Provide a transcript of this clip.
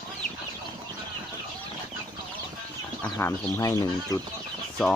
อาหารผมให้ 1.2